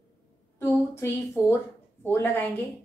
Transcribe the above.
2 3 4 4 लगाएंगे।